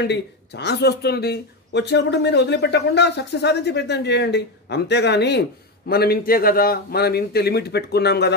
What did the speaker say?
Chance వస్తుంది, వచ్చినప్పుడు మీరు వదిలిపెట్టకుండా సక్సెస్ సాధించే ప్రయత్నం చేయండి. అంతేగాని మనం ఇంతే కదా, మనం ఇంతే లిమిట్ పెట్టుకున్నాం కదా.